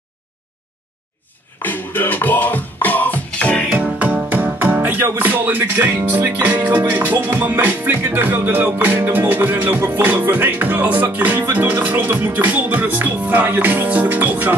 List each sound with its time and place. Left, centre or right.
1.6 s music: left
3.8 s music: centre